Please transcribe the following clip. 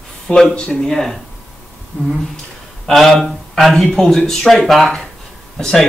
floats in the air. Mm-hmm. And he pulls it straight back. I say,